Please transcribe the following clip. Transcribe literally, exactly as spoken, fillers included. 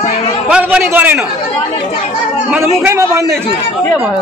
कल पनि गरेन। म त मुखैमा भन्दैछु। के भयो?